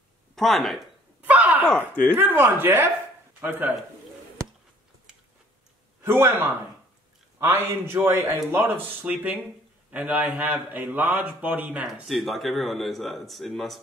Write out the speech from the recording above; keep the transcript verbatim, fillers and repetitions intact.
Primeape. Fuck! Fuck, dude. Good one, Jeff. Okay. Who am I? I enjoy a lot of sleeping, and I have a large body mass. Dude, like everyone knows that. It's, it must